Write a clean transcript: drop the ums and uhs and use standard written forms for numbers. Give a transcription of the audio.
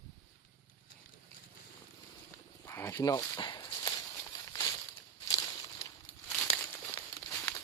ไปพี่น้อง